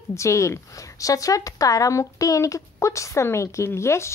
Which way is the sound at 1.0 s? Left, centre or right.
Left.